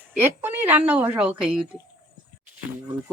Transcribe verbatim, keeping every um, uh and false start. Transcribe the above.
এক্ষুনি রান্না বসাবো খেয়ে উঠে।